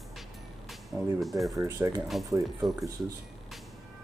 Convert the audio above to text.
I'll leave it there for a second. Hopefully it focuses.